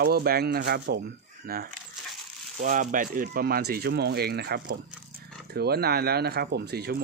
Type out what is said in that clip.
Power Bank นะครับผมนะ ว่าแบตอึดประมาณ 4 ชั่วโมงเองนะครับผม ถือว่านานแล้วนะครับผม 4 ชั่วโมง